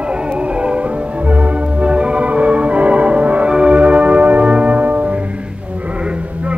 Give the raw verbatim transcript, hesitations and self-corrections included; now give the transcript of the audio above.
Ich möchte.